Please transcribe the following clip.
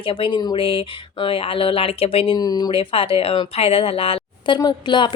लाडक्या बहिणींमुळे आलं, लाडक्या बहिणींमुळे फार फायदा झाला. तर म्हटलं.